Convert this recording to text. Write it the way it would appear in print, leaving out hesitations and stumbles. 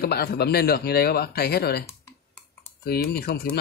Các bạn phải bấm lên được, như đây các bác thay hết rồi đây. Phím thì không phím.